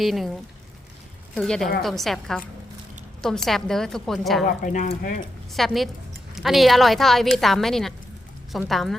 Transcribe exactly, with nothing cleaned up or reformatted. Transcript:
ทีหนึ่ง ดูยาแดงต้มแซ่บเขา ต้มแซ่บเด้อทุกคนจ้า เพราะว่าไปนานให้ แซ่บนิด อันนี้อร่อยเท่าไอวีตามไหมนี่นะ สมตามนะ